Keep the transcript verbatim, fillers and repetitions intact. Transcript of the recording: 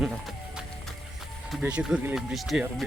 না, বেশি দূর গেলে বৃষ্টি আর।